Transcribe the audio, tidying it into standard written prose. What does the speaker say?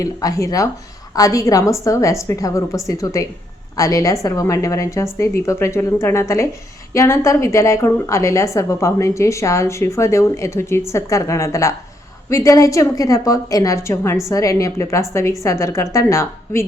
अहिरराव आदी ग्रामस्थ व्यासपीठावर उपस्थित होते. आलेल्या सर्व मान्यवरांच्या हस्ते दीपप्रज्वलन करण्यात आले. यानंतर विद्यालयाकडून आलेल्या सर्व पाहुण्यांचे शाल, श्रीफळ देऊन यथोचित सत्कार करण्यात आला. विद्यालयाचे मुख्याध्यापक NR Chavan sir यांनी आपले प्रास्ताविक सादर करताना.